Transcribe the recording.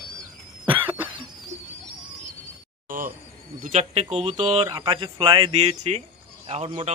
তো দু চারটে কবুতর আকাশে ফ্লাই দিয়েছি, এখন।